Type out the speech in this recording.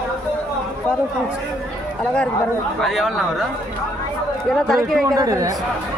பாருங்க ஃப்ரெண்ட்ஸ், அழகாக இருக்கு பாருங்க. அது எவ்வளோ வரும்? இதெல்லாம் தலைக்கு வைக்கிறது.